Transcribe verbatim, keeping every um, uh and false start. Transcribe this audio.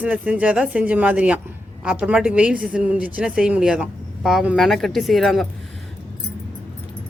செஞ்சால் தான் செஞ்ச மாதிரியாம். அப்புறமாட்டுக்கு வெயில் சீசன் முடிஞ்சிச்சுன்னா செய்ய முடியாதாம். பாவம் மெனக்கட்டி செய்கிறாங்க.